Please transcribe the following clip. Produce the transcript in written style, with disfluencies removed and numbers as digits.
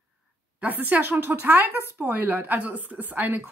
Das ist ja schon total gespoilert. Also es ist eine